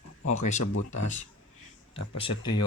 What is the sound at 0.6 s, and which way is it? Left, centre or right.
Speech, left.